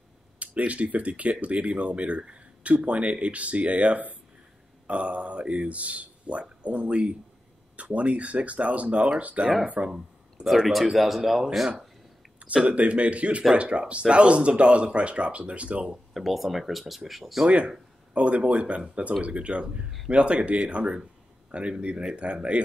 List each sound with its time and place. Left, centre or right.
0.4 s speech: right
10.4 s speech: right
11.0 s speech: centre
12.6 s speech: right
16.1 s speech: centre
17.5 s speech: right